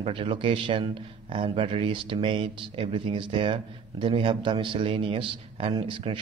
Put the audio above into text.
Battery location and battery estimates, everything is there. Then we have the miscellaneous and screenshot.